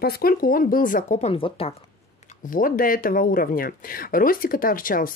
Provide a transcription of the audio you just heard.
Поскольку он был закопан вот так. Вот до этого уровня. Ростика торчал.